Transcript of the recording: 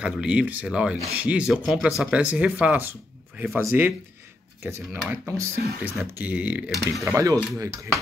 Mercado Livre, sei lá, OLX, eu compro essa peça e refaço. Refazer, quer dizer, não é tão simples, né? Porque é bem trabalhoso.